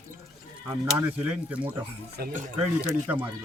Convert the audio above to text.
આમ નાનેથી લઈને તે મોટા સુધી કઈ કઈ તમારી.